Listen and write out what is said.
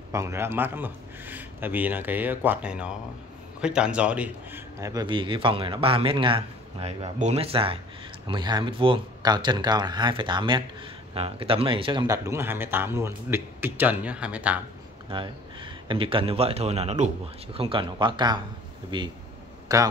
Phòng nó đã mát lắm rồi. Tại vì là cái quạt này nó khuếch tán gió đi. Đấy, bởi vì cái phòng này nó 3 mét ngang, đấy, và 4 mét dài, 12 mét vuông, cao trần cao là 2,8 mét. Đó, cái tấm này trước em đặt đúng là 2,8 m luôn, địch kịch trần nhá, 2,8 m. Đấy. Em chỉ cần như vậy thôi là nó đủ rồi, chứ không cần nó quá cao, bởi vì cao.